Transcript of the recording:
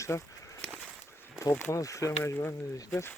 Toplanıp suya mecburen dizecekler.